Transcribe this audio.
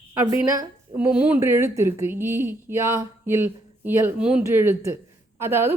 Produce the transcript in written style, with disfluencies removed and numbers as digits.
அப்படின்னா மூன்று எழுத்து இருக்குது. இ, யா, இல், இயல், மூன்று எழுத்து. அதாவது.